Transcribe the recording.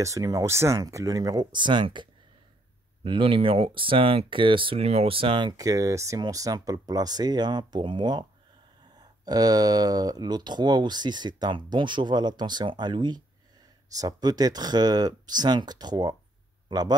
Ce numéro 5, le numéro 5. Le numéro 5, ce numéro 5, c'est mon simple placé, hein, pour moi. Le 3 aussi, c'est un bon cheval, attention à lui. Ça peut être 5-3. Là-bas.